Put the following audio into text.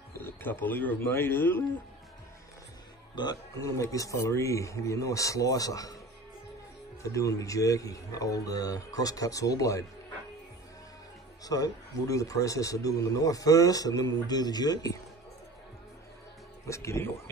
There's a couple here I've made earlier. But I'm going to make this fella here. He'll be a nice slicer for doing me jerky. Old cross-cut saw blade. So we'll do the process of doing the knife first, and then we'll do the jerky. Let's get into it.